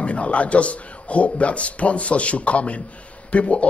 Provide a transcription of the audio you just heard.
I just hope that sponsors should come in. People.